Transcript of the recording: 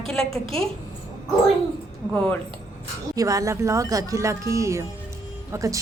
అఖిలక్కకి gold. ఇవాళ vlog అఖిలకి ఒక.